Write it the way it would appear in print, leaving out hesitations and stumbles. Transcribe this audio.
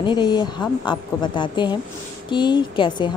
बने रहिए, हम आपको बताते हैं कि कैसे।